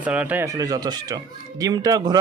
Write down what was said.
নাড়াচাড়াটাই আসলে যথেষ্ট। ডিমটা ঘোরা।